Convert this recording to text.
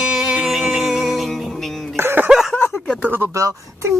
Ding, ding, ding, ding, ding, ding, ding, ding. Get the little bell. Ding.